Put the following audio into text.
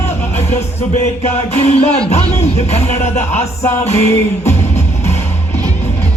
Address ಬೇಕಾಗಿಲ್ಲ, ನಾನೊಂದು ಕನ್ನಡದ ಆಸಾಮಿ.